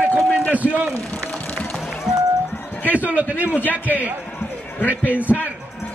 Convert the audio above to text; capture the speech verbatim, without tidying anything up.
Recomendación, que eso lo tenemos ya que repensar.